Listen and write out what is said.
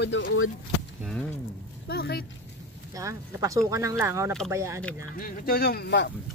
Uod. Bakit? Na, napasukan ng langaw, napabayaan nila. Ito.